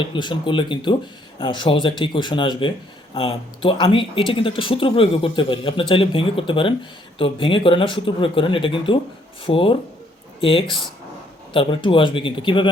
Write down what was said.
Calculation করলে কিন্তু সহজ একটা ইকুয়েশন আসবে। তো আমি এটা কিন্তু একটা সূত্র প্রয়োগ করতে পারি, আপনি চাইলে ভেঙে করতে পারেন। তো ভেঙে করেন আর সূত্র প্রয়োগ করেন, এটা কিন্তু 4x তারপরে 2 আসবে। কিন্তু কীভাবে?